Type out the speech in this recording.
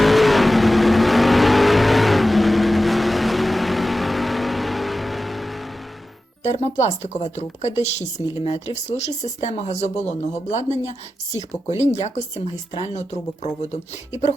Термопластикова трубка D6 мм служить система газобалонного обладнання всіх поколінь якості магістрального трубопроводу і проходить.